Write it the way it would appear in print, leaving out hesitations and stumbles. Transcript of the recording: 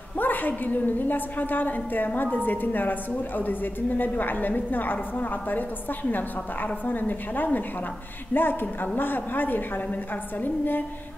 ما راح يقولون لله سبحانه وتعالى أنت ما دزيت لنا رسول أو دزيت لنا نبي وعلمتنا وعرفونا على الطريق الصح من الخطأ، عرفونا من الحلال من الحرام. لكن الله بهذه الحالة من أرسل لنا.